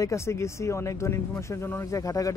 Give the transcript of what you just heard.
কাছে গেছি, অনেক ধরনের ইনফরমেশনের জন্য অনেক জায়গায় ঘাটাঘাটি।